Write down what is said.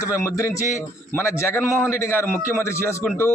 ముద్రించి మన జగన్మోహన్ రెడ్డి గారు ముఖ్యమంత్రి చేసుకుంటూ.